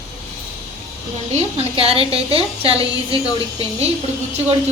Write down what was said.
ఇదిగోండి, మన క్యారెట్ అయితే చాలా ఈజీగా ఉడికిపోయింది. ఇప్పుడు గుజ్జు కూడా.